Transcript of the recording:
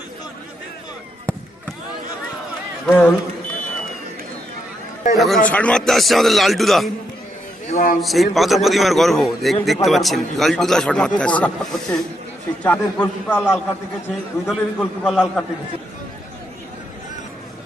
গোল। এখন শট মারতে আসছে আমাদের লালটুদা, সেই পাথর প্রতিমার গর্ব দেখতে পাচ্ছেন, লালটুদা শট মারতে আসছে। সেই চাঁদের গোলকিপার লাল কার্ড দেখেছে, দুই দলেরই গোলকিপার লাল কার্ড দেখেছে।